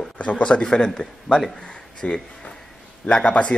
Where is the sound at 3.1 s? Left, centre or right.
Left.